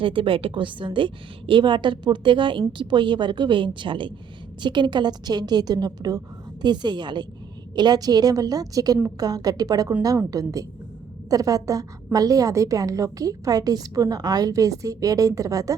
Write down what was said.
అయితే బయటకు వస్తుంది. ఈ వాటర్ పూర్తిగా ఇంకిపోయే వరకు వేయించాలి. Chicken colour change అవుతున్నప్పుడు తీసేయాలి. ఇలా చేయడం వల్ల చికెన్ ముక్క గట్టిపడకుండా ఉంటుంది. తర్వాత మళ్ళీ అదే ప్యాన్లోకి 5 tea spoon oil వేసి వేడైన తర్వాత.